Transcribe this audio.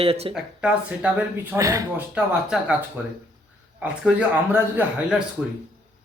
যাচ্ছে। একটা সেট আপের পিছনে 10টা বাচ্চা কাজ করে। আজকে যে আমরা যদি হাইলাইটস করি,